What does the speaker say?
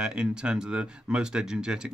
in terms of the most energetic.